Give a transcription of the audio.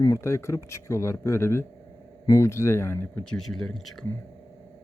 Yumurtayı kırıp çıkıyorlar. Böyle bir mucize yani bu civcivlerin çıkımı.